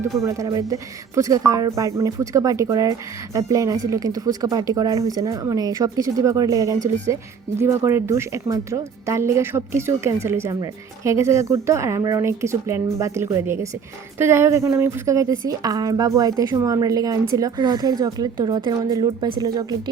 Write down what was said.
দুপুরবেলা তারা বাড়িতে ফুচকা খাওয়ার মানে ফুচকা পার্টি করার প্ল্যান আছিল, কিন্তু ফুচকা পার্টি করার হয়েছে না, মানে সব কিছু দিবাকরের লেগে ক্যান্সেল হয়েছে। দিবাকরের দোষ একমাত্র, তার লেগে সব কিছু ক্যান্সেল হয়েছে। আমরা হয়ে গেছে ঘুরতো আর আমরা অনেক কিছু প্ল্যান বাতিল করে দিয়ে গেছে। তো যাই হোক, এখন আমি ফুচকা খাইতেছি। আর বাবু আইতে সময় আমরা লেগে আনছিল রথের চকলেট, তো রথের মধ্যে লুট পাইছিল চকলেটটি।